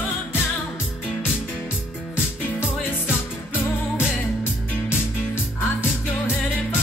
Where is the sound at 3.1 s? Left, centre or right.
Left.